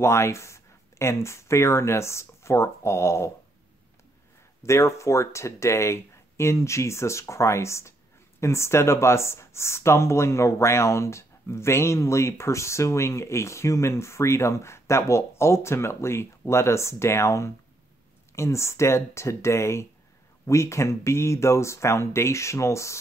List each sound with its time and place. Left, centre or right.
0.0 s speech: left
4.6 s speech: left